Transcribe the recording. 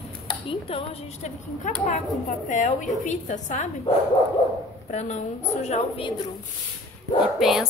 Então a gente teve que encapar com papel e fita, sabe? Pra não sujar o vidro. E pensa.